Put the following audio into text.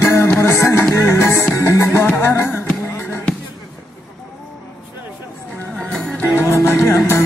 Borsangiz bor. Bormaganman.